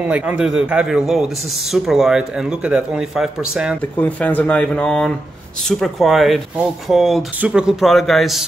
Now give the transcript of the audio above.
Like under the heavier load, this is super light, and look at that, only 5%. The cooling fans are not even on. Super quiet, all cold, super cool product, guys.